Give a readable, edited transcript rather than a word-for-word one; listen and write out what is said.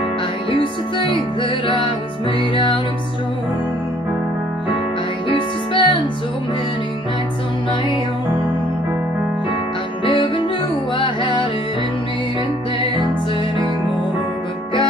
I used to think that I was made out of stone. I used to spend so many nights on my own. I never knew I had it in me to dance anymore. But